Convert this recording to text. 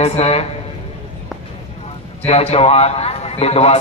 है जय चौहान बिंदवा।